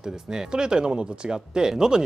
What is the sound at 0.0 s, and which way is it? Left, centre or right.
Speech, centre.